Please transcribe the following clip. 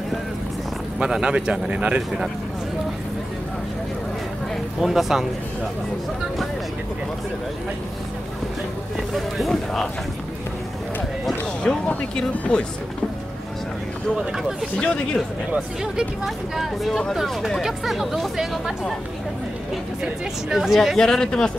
まだなべちゃんがね、慣れてなくて。本田さんが。どうやら試乗ができるっぽいですよ。試乗できるんですね。試乗できますが、ちょっとお客さんの動線が間違っていたので、急遽設営し直しです。やられてます。